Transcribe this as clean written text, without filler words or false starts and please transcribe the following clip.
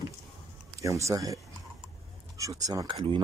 يا مسهل، شوية سمك حلوين.